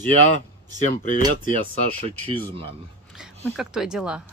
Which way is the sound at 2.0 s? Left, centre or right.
Right.